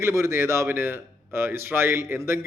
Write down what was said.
ഒരു നേതാവിന് ഇസ്രായേൽ എന്തെങ്കിലും